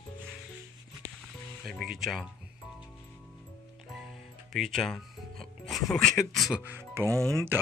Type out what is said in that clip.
はい、ビギちゃん。ビギちゃん。ロケット、ボーンって。